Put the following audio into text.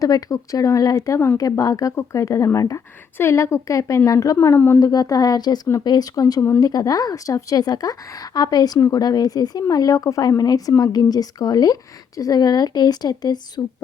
పెట్టి కుక్ చేయడం వల్ల అయితే వంకాయ బాగా కుక్ అవుతుంది అనమాట. సో ఇలా కుక్ అయిపోయిన దాంట్లో మనం ముందుగా తయారు చేసుకున్న పేస్ట్ కొంచెం ఉంది కదా, స్టఫ్ చేశాక ఆ పేస్ట్ని కూడా వేసేసి మళ్ళీ ఒక 5 మినిట్స్ మగ్గించేసుకోవాలి. చూసారు కదా, టేస్ట్ అయితే సూపర్.